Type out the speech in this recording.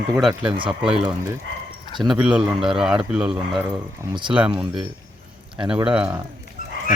కూడా అట్లే ఉంది, సప్లైలో ఉంది. చిన్నపిల్లలు ఉన్నారు, ఆడపిల్లలు ఉన్నారు, ముసలామె ఉంది. అయినా కూడా.